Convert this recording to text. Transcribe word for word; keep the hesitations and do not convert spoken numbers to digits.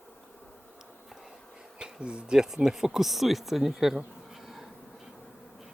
Пиздец, не фокусується ніхера.